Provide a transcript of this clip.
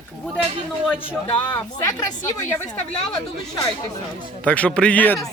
Буде віночок. Да, все красиво, я виставляла, долучайтеся. Так що приєднуйтесь.